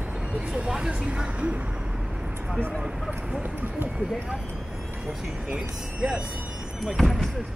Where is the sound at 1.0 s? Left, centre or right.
Right.